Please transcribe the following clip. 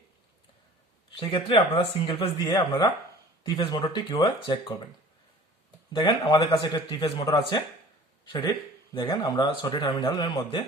সেক্ষেত্রে আপনারা single phase দিয়ে আপনারা থ্রি ফেজ মোটরটি কীভাবে চেক করবেন। দেখেন, আমাদের কাছে একটা three phase motor আছে, সেটির দেখেন আমরা ছটি টার্মিনালের মধ্যে।